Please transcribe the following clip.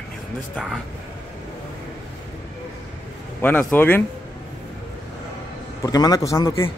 ¿Dónde está? Buenas, ¿todo bien? ¿Por qué me anda acosando o qué?